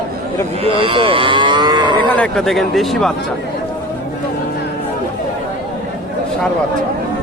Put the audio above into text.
এটা ভিডিও হয়েছে। এখানে একটা দেখেন দেশি বাচ্চা, ষাঁড় বাচ্চা।